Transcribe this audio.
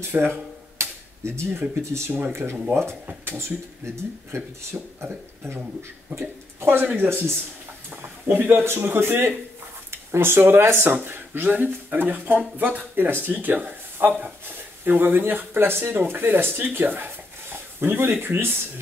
Faire les 10 répétitions avec la jambe droite, ensuite les 10 répétitions avec la jambe gauche. Ok? Troisième exercice. On pivote sur le côté, on se redresse. Je vous invite à venir prendre votre élastique. Hop. Et on va venir placer donc l'élastique au niveau des cuisses.